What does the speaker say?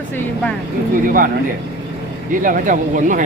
ซื้ออยู่บ้าน คืออยู่บ้านนั่นเด้ ดีแล้วเขาเจ้าก็โอนมาให้